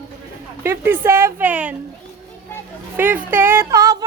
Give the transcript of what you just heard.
57. 58 over.